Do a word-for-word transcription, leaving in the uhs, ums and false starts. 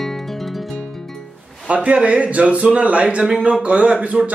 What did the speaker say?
અત્યારે જલસોના લાઈવ જેમિંગનો કયો એપિસોડ?